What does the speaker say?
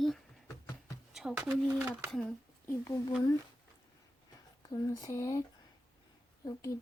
저고리 같은 이 부분 금색, 여기.